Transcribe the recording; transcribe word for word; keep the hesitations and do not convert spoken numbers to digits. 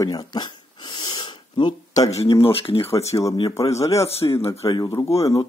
Понятно. Ну, также немножко не хватило мне пароизоляции, на краю другое, но.